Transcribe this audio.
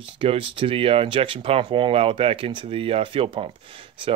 Goes to the injection pump, won't allow it back into the fuel pump. So.